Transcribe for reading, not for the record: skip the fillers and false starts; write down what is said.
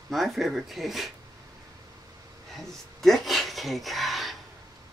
My favorite cake is dick cake.